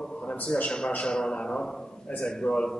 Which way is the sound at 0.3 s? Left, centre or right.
Left.